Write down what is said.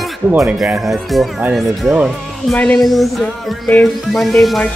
Good morning, Grant High School. My name is Dylan. My name is Elizabeth, and today is Monday, March